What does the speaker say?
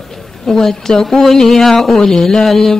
واتقون يا أولي الألباب.